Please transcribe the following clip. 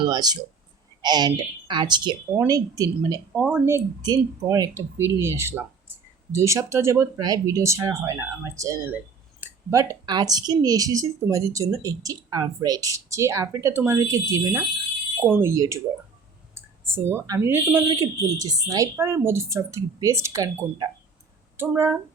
আছো। অ্যান্ড আজকে অনেক দিন, মানে অনেক দিন পর একটা ভিডিও নিয়ে আসলাম। 2 সপ্তাহ যাবৎ প্রায় ভিডিও ছাড়া হয় না আমার চ্যানেলে, বাট আজকে নিয়ে এসেছি তোমাদের জন্য একটি আপডেট, যে আপডেটটা তোমাদেরকে দেবে না কোনো ইউটিউবার। সো আমি যদি তোমাদেরকে বলি যে স্নাইপারের মধ্যে সব থেকে বেস্ট গান কোনটা, তোমরা